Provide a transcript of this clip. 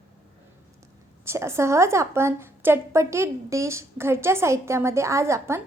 सहज आपण चटपटीत डिश घरच्या साहित्यामध्ये आज आपण.